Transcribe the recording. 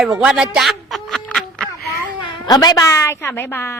บอกว่านะจ๊ะ เออ bye bye ค่ะ bye bye.